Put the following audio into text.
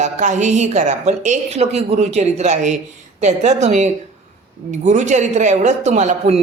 काहीही करा, पण एक श्लोकी गुरुचरित्र आहे, त्याचं तुम्ही गुरुचरित्र एवढंच तुम्हाला पुण्य.